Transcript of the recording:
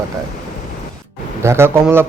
এলাকায়। ঢাকা কমলা।